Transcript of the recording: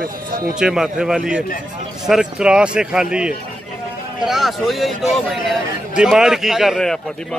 ऊंचे माथे वाली है सर, क्रॉस है, खाली है? क्रॉस होई 2 महीने। डिमांड की कर रहे हैं आप? डिमांड?